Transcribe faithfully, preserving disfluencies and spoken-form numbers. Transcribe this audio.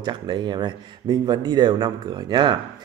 Chắc đấy anh em này. Mình vẫn đi đều năm cửa nhá.